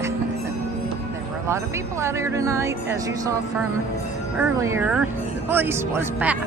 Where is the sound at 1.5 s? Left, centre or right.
Centre.